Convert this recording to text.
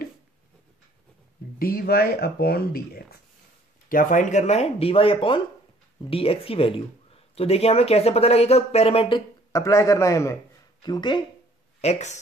dy upon dx। क्या find करना है? dy upon dx की वैल्यू। तो देखिए हमें कैसे पता लगेगा पैरामेट्रिक अप्लाई करना है हमें, क्योंकि x।